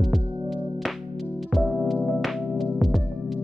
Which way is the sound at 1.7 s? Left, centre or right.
Centre.